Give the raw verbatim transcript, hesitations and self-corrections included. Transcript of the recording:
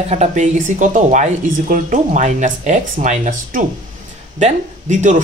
রেখাটা পেয়ে গেছি কত? Y is equal to minus x minus two. Then দ্বিতীয়।